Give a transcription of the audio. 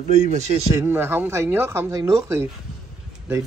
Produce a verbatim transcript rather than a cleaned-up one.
Đi mà xe xịn mà không thay nhớt, không thay nước thì thì.